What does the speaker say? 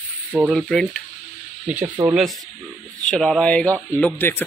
Floral print, नीचे floral sharara आएगा। Look देख सकते।